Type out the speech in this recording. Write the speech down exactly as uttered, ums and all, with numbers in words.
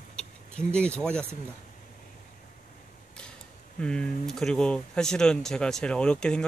굉장히 좋아졌습니다. 음, 그리고 사실은 제가 제일 어렵게 생각.